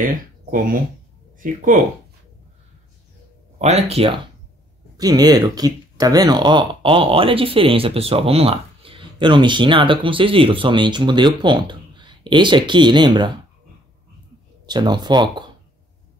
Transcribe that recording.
Como ficou. Olha aqui, ó. Primeiro que, tá vendo? Ó, ó, olha a diferença, pessoal. Vamos lá. Eu não mexi em nada, como vocês viram, somente mudei o ponto. Este aqui, lembra? Deixa eu dar um foco.